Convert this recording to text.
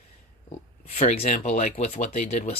For example, like with what they did with